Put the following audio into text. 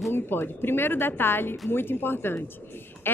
HomePod. Primeiro detalhe muito importante.